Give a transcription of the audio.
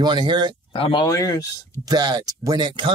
You want to hear it? I'm all ears. That when it comes